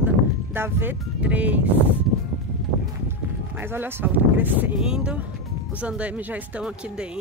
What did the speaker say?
Da V3. Mas olha só, ela tá crescendo. Os andaimes já estão aqui dentro.